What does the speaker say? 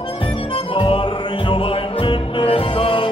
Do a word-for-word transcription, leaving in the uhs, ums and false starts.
Varjo vain menneen.